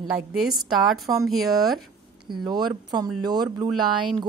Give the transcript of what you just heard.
Like this, start from here, lower from lower blue line, go.